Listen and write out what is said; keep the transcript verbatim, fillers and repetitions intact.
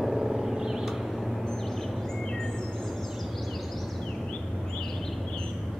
(no speech)